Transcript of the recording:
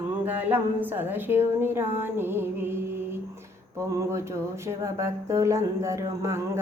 మంగళం సదాశివుని రానివి. పొంగుచూ శివభక్తులందరూ.